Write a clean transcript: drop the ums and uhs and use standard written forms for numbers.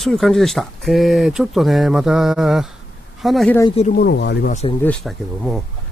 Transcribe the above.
そういう感じでした。ちょっとね、また花開いてるものはありませんでしたけども、